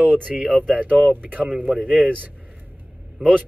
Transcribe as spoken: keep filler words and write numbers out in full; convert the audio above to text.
Of that dog becoming what it is, most